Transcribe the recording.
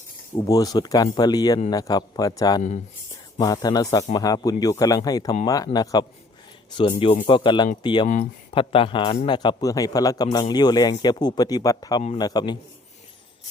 อุโบสถการประเรียนนะครับพระอาจารย์ มหาธนศักดิ์มหาปุญโญกำลังให้ธรรมะนะครับ ส่วนโยมก็กำลังเตรียมภัตตาหารนะครับ เพื่อให้พละกำลังเรี่ยวแรงแก่ผู้ปฏิบัติธรรมนะครับนี่